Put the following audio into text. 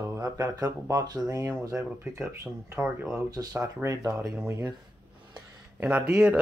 So I've got a couple boxes of them, was able to pick up some target loads to sight the red dot in with. And I did